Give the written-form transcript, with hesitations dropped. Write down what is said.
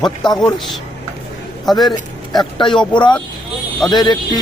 হত্যা করেছে। তাদের একটাই অপরাধ, তাদের একটি।